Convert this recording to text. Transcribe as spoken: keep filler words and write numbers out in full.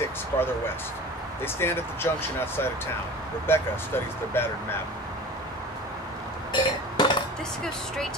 Six farther west. They stand at the junction outside of town. Rebecca studies their battered map. This goes straight.